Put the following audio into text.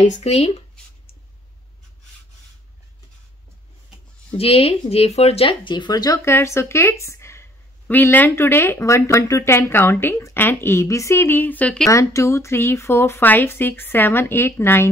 Ice cream. J, J for jug, J for joker. So kids, we learned today 1 to 10 countings and A, B, C, D. So kids, 1, 2, 3, 4, 5, 6, 7, 8, 9,